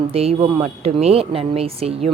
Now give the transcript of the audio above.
தெய்வம் மட்டுமே நன்மை செய்யும்.